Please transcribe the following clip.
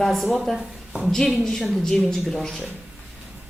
zł 99 groszy.